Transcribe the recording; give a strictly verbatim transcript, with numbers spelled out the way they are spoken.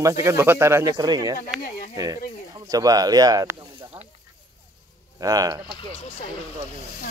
Memastikan bahwa tanahnya kering ya. Tanahnya ya, yang Iya. kering ya. Coba lihat. Nah.